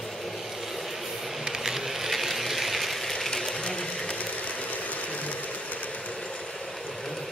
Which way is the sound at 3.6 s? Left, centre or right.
Left.